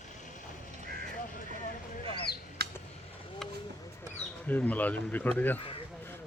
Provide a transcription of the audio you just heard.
ایہہ ملازم وی کھڑے آ۔